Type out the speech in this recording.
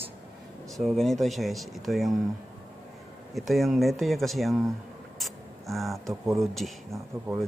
So ganito siya guys. Ito yung kasi ang topology, no? Topology.